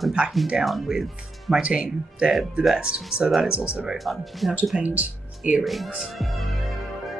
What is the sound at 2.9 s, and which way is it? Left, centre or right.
Speech, centre.